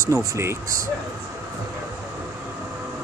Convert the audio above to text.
Snowflakes.